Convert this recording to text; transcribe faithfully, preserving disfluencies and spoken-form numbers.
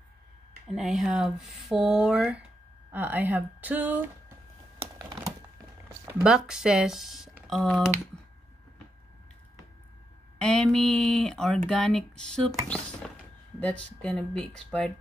And I have four, uh, I have two boxes of Emmi organic soups that's gonna be expired.